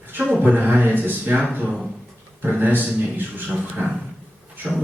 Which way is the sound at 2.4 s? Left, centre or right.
Right.